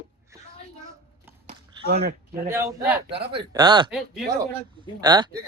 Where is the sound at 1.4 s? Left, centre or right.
Right.